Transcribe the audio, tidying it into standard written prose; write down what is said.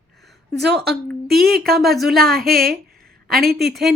जो अगदी एका बाजूला आहे आणि तिथे.